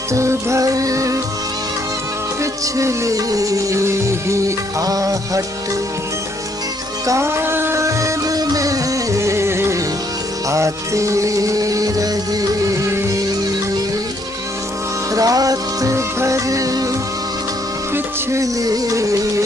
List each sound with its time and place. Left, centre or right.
0.1 s music: right
2.6 s music: right
7.1 s music: right
15.1 s music: right
18.4 s music: right